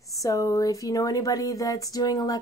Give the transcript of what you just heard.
So if you know anybody that's doing